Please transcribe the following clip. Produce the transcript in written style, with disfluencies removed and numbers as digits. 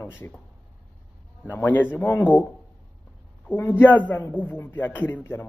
Usiku, na Mwenyezi Mungu humjaza nguvu mpya, akili mpya na.